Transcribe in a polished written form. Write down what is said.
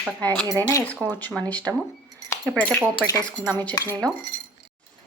మిరపకాయ ఏదైనా వేసుకోవచ్చు, మన ఇష్టము. ఇప్పుడైతే పోపు పెట్టేసుకుందాం ఈ చట్నీలో.